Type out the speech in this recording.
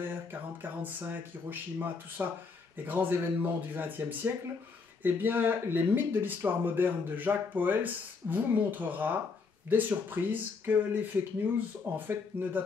40-45, Hiroshima, tout ça, les grands événements du XXe siècle, eh bien, les mythes de l'histoire moderne de Jacques Poels vous montrera des surprises que les fake news, en fait, ne datent